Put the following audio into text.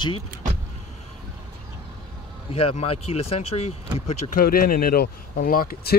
Jeep. You have MyKeyless Entry. You put your code in and it'll unlock it too.